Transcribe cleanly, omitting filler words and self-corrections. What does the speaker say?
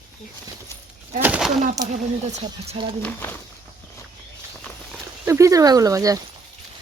একটা না পাকা পর্যন্ত ছাড়াবি না। ওই ভিতরে গুলো মজা।